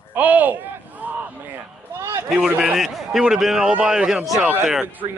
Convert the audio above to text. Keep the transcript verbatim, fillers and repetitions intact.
Oh, man. He would have been in, he would have been all by himself there.